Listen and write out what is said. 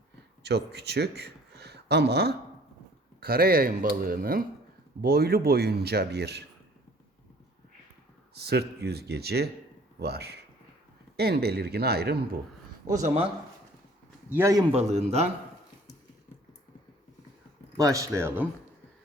Çok küçük ama karayayın balığının boylu boyunca bir sırt yüzgeci var. En belirgin ayrım bu. O zaman yayın balığından başlayalım.